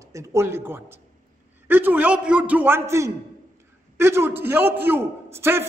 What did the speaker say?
and only God. It will help you do one thing. It will help you stay.